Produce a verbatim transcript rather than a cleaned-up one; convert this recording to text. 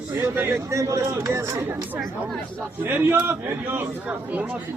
Yer yok. Yer yok.